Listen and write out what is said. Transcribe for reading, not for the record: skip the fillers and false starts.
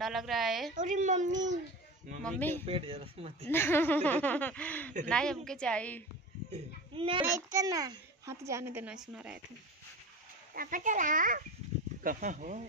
लग रहा है। और मम्मी। मम्मी। पेट जरा मत। नहीं, हमके चाहिए। नहीं इतना। हाँ तो जाने देना, सुना रहे थे। पापा चला। कहाँ हो?